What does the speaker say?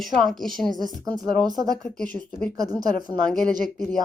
Şu anki işinizde sıkıntılar olsa da 40 yaş üstü bir kadın tarafından gelecek bir